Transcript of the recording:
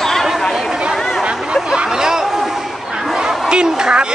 กินขาด